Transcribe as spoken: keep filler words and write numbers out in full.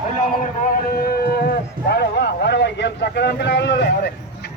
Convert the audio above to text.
వారే వా, వారే వా, ఏం చక్కగా పిల్లలు అరే.